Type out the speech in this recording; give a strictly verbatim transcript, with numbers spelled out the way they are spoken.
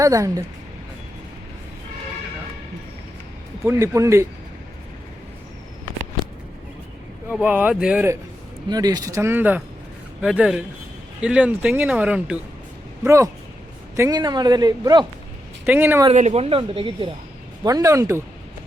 ದಾಂಡ್ ಪುಂಡಿ ಪುಂಡಿ. ಅಬ್ಬಾ ದೇವರೇ, ನೋಡಿ ಎಷ್ಟು ಚಂದ ವೆದರ್. ಇಲ್ಲಿ ಒಂದು ತೆಂಗಿನ ಮರ ಉಂಟು ಬ್ರೋ. ತೆಂಗಿನ ಮರದಲ್ಲಿ ಬ್ರೋ, ತೆಂಗಿನ ಮರದಲ್ಲಿ ಬೊಂಡ ಉಂಟು, ತೆಗಿತೀರಾ? ಬೊಂಡ ಉಂಟು.